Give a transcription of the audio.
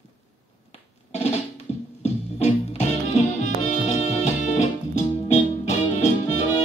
(no speech)